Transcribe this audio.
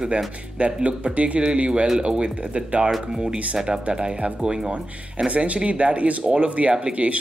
To them that look particularly well with the dark moody setup that I have going on. And essentially that is all of the applications.